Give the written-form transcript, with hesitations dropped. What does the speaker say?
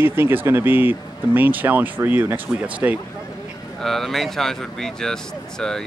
Do you think is going to be the main challenge for you next week at state? The main challenge would be just to,